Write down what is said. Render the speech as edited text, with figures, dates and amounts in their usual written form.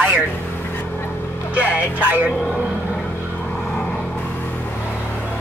Tired. Dead tired.